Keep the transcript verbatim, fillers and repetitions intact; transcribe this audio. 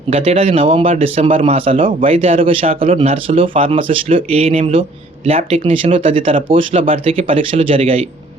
గతేడాది November, December మాసాల్లో వైద్య ఆరోగ్య శాఖలో నర్సులు, ఫార్మసిస్టులు, ఏఎన్ఎంలు, ల్యాబ్ టెక్నీషియన్లు తదితర పోస్టుల భర్తీకి పరీక్షలు జరిగాయి.